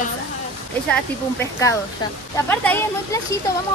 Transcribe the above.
Ella es tipo un pescado ya. Y aparte ahí es muy playito, vamos.